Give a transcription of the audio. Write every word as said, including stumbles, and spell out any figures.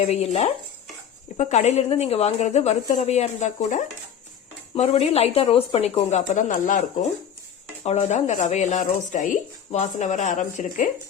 தேவையில்லை. இப்போ கடையிலிருந்து நீங்கள் வாங்குறது வறுத்த ரவையாக இருந்தால் கூட மறுபடியும் லைட்டாக ரோஸ்ட் பண்ணிக்கோங்க, அப்போ தான் நல்லா இருக்கும். அவ்வளோதான், இந்த ரவையெல்லாம் ரோஸ்ட் ஆகி வாசனை வர ஆரம்பிச்சிருக்கு.